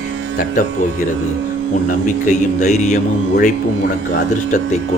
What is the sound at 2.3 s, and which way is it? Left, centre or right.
Speech, left.